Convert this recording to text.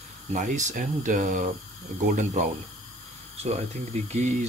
nice and golden brown. So I think the ghee